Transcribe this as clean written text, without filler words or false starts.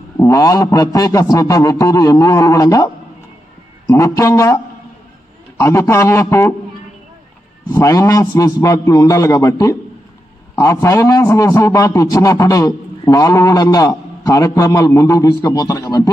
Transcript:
వాళ్ళు ప్రత్యేక శ్రద్ధ పెట్టారు. ఎంఈఓలు కూడా ముఖ్యంగా అధికారులకు ఫైనాన్స్ వెసులుబాట్లు ఉండాలి కాబట్టి ఆ ఫైనాన్స్ వెసులుబాటు ఇచ్చినప్పుడే వాళ్ళు కూడా కార్యక్రమాలు ముందుకు తీసుకుపోతారు కాబట్టి.